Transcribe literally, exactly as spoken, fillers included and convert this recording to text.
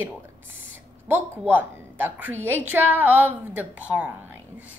Woods. Book one, The Creature of the Pines.